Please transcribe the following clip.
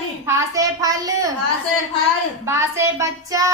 फा से फल। फा से फल। बा से बच्चा।